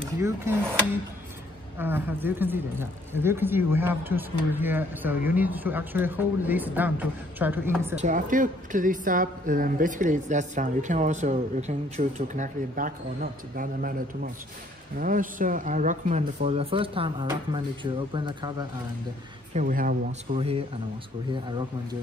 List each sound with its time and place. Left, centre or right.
0.2 s speech: centre
1.8 s speech: centre
7.9 s a woman's voice: right
19.5 s a woman's voice: right